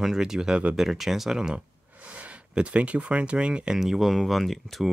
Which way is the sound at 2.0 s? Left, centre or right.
Right.